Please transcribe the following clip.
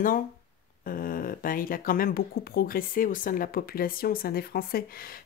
An, ben, il a quand même beaucoup progressé au sein de la population, au sein des Français.